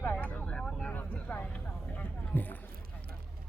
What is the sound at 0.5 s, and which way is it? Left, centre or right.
Vehicle, centre.